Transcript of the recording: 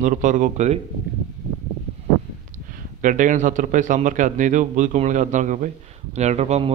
100 ರೂಪಾಯಿವರೆಗೂ ಹೋಗ್ತದೆ. ಗಡ್ಡೆಗೆಣಸು 10 ರೂಪಾಯಿ, ಸಾಂಬಾರ್ಗೆ 15, ಬೂದುಕುಂಬಳಕಾಯಿ 14 ರೂಪಾಯಿ, ಒಂದು 2 ರೂಪಾಯಿ.